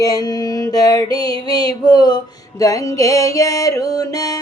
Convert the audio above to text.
ಎಂದಡಿ ವಿಭು ಗಂಗೆಯರುನ.